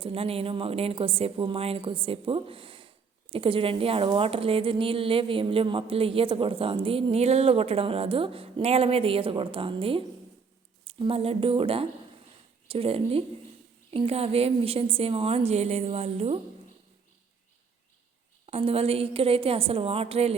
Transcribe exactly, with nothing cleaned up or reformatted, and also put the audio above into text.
నేను నేను కొద్దిసేపు, మా ఆయన కొద్దిసేపు. ఇక్కడ చూడండి, ఆడ వాటర్ లేదు, నీళ్ళు లేవు, ఏం లేవు. మా పిల్ల ఈత కొడతా ఉంది. నీళ్ళల్లో కొట్టడం రాదు, నేల మీద ఈత కొడతా ఉంది. మా లడ్డు కూడా చూడండి. ఇంకా అవేం మిషన్స్ ఏం ఆన్ చేయలేదు వాళ్ళు. అందువల్ల ఇక్కడైతే అసలు వాటరే.